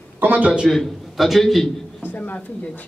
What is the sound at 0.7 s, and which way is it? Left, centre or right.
A man's voice, centre.